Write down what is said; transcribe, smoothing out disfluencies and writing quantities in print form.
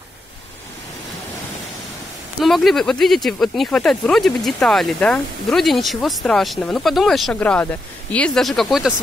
Ну, могли бы, вот видите, вот не хватает вроде бы детали, да, вроде ничего страшного. Ну, подумаешь, ограда. Есть даже какой-то